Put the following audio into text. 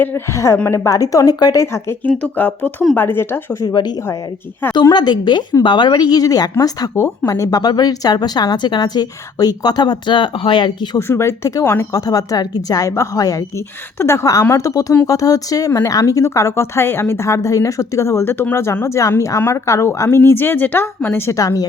হ্যাঁ, মানে বাড়ি তো অনেক কয়টাই থাকে, কিন্তু প্রথম বাড়ি যেটা শ্বশুর বাড়ি হয় আর কি। হ্যাঁ, তোমরা দেখবে বাবার বাড়ি গিয়ে যদি এক মাস থাকো, মানে বাবার বাড়ির চারপাশে আনাচে কানাচে ওই কথাবার্তা হয় আর কি, শ্বশুর বাড়ির থেকেও অনেক কথাবার্তা আর কি যায় বা হয় আর কি। তো দেখো আমার তো প্রথম কথা হচ্ছে মানে আমি কিন্তু কারো কথায় আমি ধার ধারি না, সত্যি কথা বলতে। তোমরা জানো যে আমি আমার কারো, আমি নিজে যেটা মানে সেটা আমি।